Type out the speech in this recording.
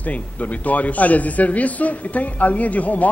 Tem dormitórios, áreas de serviço e tem a linha de home.